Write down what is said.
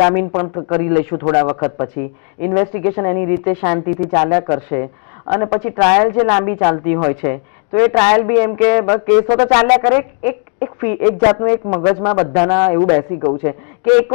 જામીન પણ કરી લઈશું થોડા વખત પછી, ઇન્વેસ્ટિગેશન એની રીતે શાંતિથી ચાલ્યા કરશે અને પછી ટ્રાયલ જે લાંબી ચાલતી હોય છે તો એ ટ્રાયલ બી એમ કે કેસો તો ચાલ્યા કરે. એક જાતનું એક મગજમાં બધાના એવું બેસી ગયું છે કે એક.